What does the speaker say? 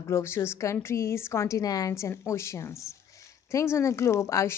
Globe shows countries, continents, and oceans. Things on the globe are